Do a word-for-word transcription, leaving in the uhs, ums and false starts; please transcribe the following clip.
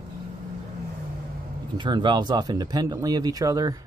You can turn valves off independently of each other.